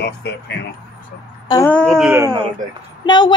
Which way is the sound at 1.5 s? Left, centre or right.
Centre.